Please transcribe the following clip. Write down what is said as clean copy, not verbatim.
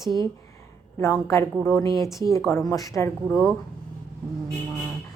লঙ্কার গুঁড়ো নিয়েছি, গরম মশলার গুঁড়ো।